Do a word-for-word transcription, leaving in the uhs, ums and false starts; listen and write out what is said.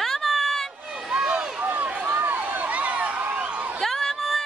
Come on! Go, Emily!